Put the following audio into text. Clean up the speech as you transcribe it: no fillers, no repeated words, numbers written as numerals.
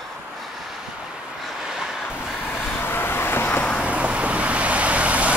(no speech)